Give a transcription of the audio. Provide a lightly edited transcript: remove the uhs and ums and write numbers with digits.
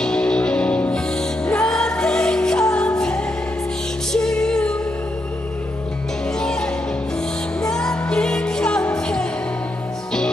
Nothing compares to you. Yeah. Nothing compares.